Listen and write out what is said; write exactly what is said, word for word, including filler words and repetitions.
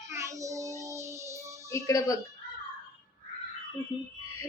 इकडं बघ.